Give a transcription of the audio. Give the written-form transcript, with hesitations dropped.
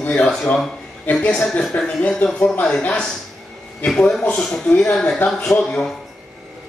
Vibración, empieza el desprendimiento en forma de gas y podemos sustituir al metamsodio.